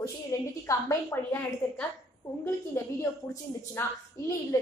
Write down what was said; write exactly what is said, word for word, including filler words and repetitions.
Question ரெண்டுத்தையும் combine பண்ணி தான் எடுத்திருக்கேன். உங்களுக்கு இந்த வீடியோ பிடிச்சிருந்துச்சுன்னா, இல்லை இதில்.